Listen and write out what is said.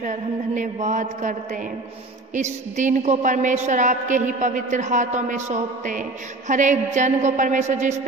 हम धन्यवाद करते हैं। इस दिन को परमेश्वर आपके ही पवित्र हाथों में सौंपते हैं। हर एक जन को परमेश्वर जिस।